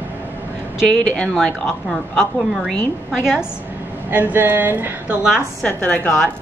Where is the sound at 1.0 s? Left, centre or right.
Centre.